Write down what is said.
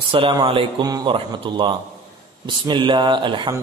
അസ്സലാമു അലൈക്കും വറഹ്മത്തുള്ളാഹി. ബിസ്മില്ലാ, അൽഹംദുലില്ലാ.